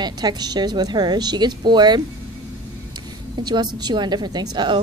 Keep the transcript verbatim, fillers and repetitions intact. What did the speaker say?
Textures with her. She gets bored and she wants to chew on different things. Uh-oh.